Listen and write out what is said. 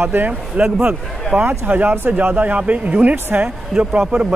आते हैं। लगभग 5000 से ज़्यादा यहाँ पे यूनिट्स हैं जो प्रॉपर।